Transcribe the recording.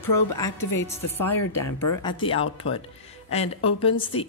Probe activates the Firedamper at the output and opens the